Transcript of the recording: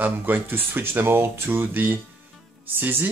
I'm going to switch them all to the CZ.